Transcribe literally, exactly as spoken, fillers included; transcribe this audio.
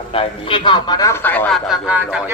ในมี ที่เข้ามารับสายทานศรัทธาจาก